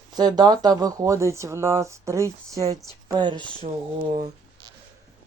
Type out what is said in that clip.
Це дата виходить в нас 31.